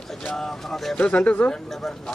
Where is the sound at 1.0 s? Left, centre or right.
Left.